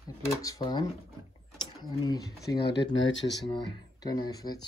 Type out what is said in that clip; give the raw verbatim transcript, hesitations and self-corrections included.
It works fine. Only thing I did notice, and I don't know if that's